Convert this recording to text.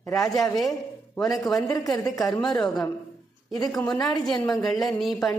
ராஜாவே, உனக்கு வந்திருக்கிறது கர்மரோகம். இதுக்கு முன்னாடி ஜென்மங்கள்ல நீ பண்ண